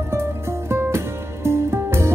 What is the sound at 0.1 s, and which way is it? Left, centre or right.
Music, right.